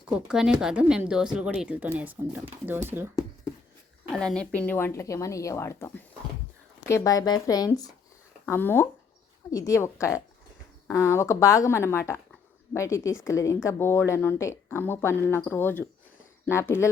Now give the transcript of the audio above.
కుక్కనే కాదు, మేము దోశలు కూడా వీటితోనే వేసుకుంటాం. దోశలు అలానే పిండి వంటలకి ఏమైనా ఇవే వాడతాం. Okay, bye bye friends. అమ్ము ఇది ఒక భాగం అన్నమాట, బయటికి తీసుకెళ్ళేది. ఇంకా బోల్డ్ అని ఉంటాయి అమ్ము పనులు నాకు రోజు. నా పిల్లలు.